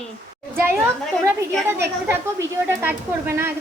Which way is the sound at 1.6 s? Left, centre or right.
Centre.